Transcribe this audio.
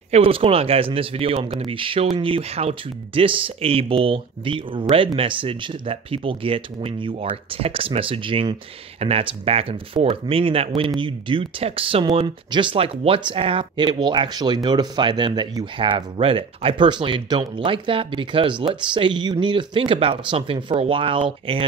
Hey, what's going on, guys? In this video, I'm going to be showing you how to disable the read message that people get when you are text messaging, and that's back and forth, meaning that when you do text someone, just like WhatsApp, it will actually notify them that you have read it. I personally don't like that because let's say you need to think about something for a while and